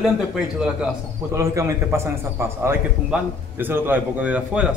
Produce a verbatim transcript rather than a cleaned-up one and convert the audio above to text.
El antepecho de la casa, pues lógicamente pasan esas pasas. Ahora hay que tumbarlo y hacerlo otra vez, porque desde afuera.